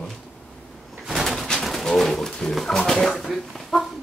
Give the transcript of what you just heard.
Oh, okay.